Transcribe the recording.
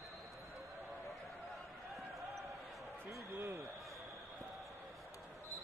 Two blues.